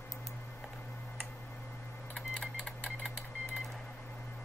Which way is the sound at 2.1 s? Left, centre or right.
Centre.